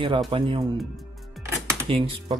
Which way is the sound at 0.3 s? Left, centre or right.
Right.